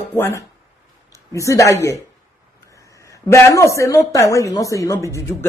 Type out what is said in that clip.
Kwana. You see that year? But I know say no time when you know say you no be juju girl.